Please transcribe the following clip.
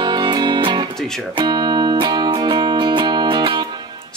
The D sharp.